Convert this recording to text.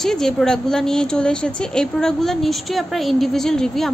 যে প্রোডাক্টগুলো নিয়ে চলে এসেছি, এই প্রোডাক্টগুলো নিশ্চয়ই আপনার ইন্ডিভিজুয়াল রিভিউ।